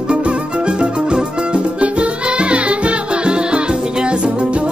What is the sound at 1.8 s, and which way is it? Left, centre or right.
Music, right.